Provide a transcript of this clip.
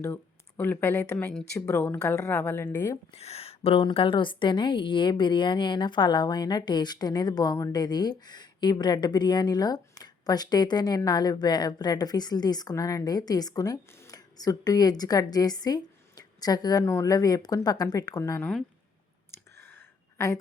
ఉల్లిపాయలు అయితే మంచి బ్రౌన్ కలర్ రావాలండి. బ్రౌన్ కలర్ వస్తేనే ఏ బిర్యానీ అయినా పలావ్ అయినా టేస్ట్ అనేది బాగుండేది. ఈ బ్రెడ్ బిర్యానీలో ఫస్ట్ అయితే నేను 4 బ్రెడ్ పీసులు తీసుకున్నానండి. తీసుకుని చుట్టూ ఎడ్జ్ కట్ చేసి చక్కగా నూనెలో వేపుకుని పక్కన పెట్టుకున్నాను. అయితే.